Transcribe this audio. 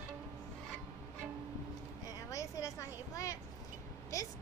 And like I said, that's not how you play it. This